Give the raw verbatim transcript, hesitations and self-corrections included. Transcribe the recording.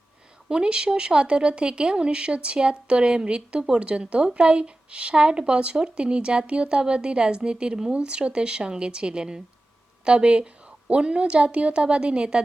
উনিশশো সতেরো থেকে উনিশশো ছিয়াত্তরে মৃত্যু পর্যন্ত প্রায় ষাট বছর তিনি জাতীয়তাবাদী রাজনীতির মূল স্রোতের সঙ্গে ছিলেন। তবে অন্য জাতীয়তাবাদী নেতা।